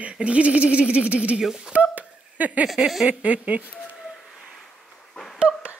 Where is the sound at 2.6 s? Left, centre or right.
Centre.